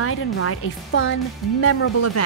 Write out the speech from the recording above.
And ride a fun, memorable event.